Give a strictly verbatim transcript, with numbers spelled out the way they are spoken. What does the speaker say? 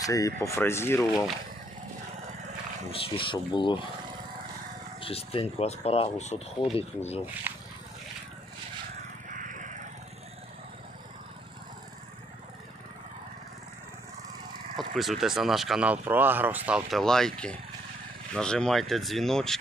Все її пофрезірував. Всю, щоб було чистенько, аспарагус відходить вже. Підписуйтесь на наш канал про агро, ставте лайки, нажимайте дзвіночки.